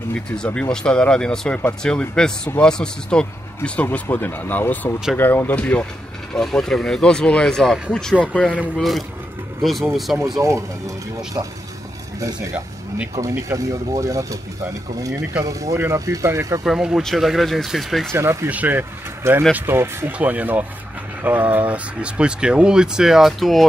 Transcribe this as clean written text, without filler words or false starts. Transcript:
Niti za bilo šta da radi na svojoj parceli bez suglasnosti tog istog gospodina, na osnovu čega je on dobio potrebne dozvole za kuću, ako ja ne mogu dobiti dozvolu samo za ogradu ili bilo šta bez njega. Niko mi nikad nije odgovorio na to pitanje, niko mi nije nikad odgovorio na pitanje kako je moguće da građevinska inspekcija napiše da je nešto uklonjeno iz Splitske ulice, a to